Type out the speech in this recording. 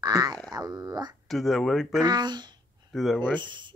Did that work, buddy? Did that work?